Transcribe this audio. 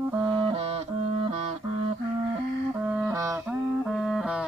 (no speech)